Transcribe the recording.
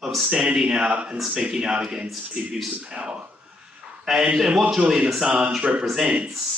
of standing out and speaking out against the abuse of power. And what Julian Assange represents